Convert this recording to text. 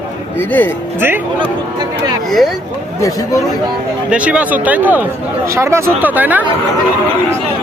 জি। এই দেশি গরু। দেশি বাছুর, তাই তো? ষাঁড় বাছুর তো, তাই না?